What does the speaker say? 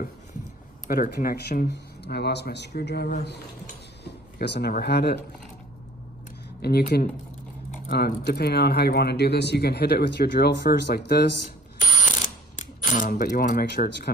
Better connection. I lost my screwdriver. I guess I never had it. And you can, depending on how you want to do this, you can hit it with your drill first like this. But you want to make sure it's kind